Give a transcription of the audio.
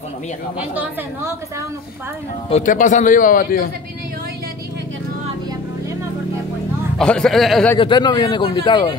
Entonces no, que estaban ocupados. Y no. Usted pasando iba, tío. Entonces vine yo y le dije que no había problema porque pues no. O sea que usted no viene con invitado.